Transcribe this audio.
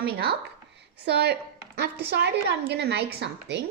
Coming up. So I've decided I'm going to make something.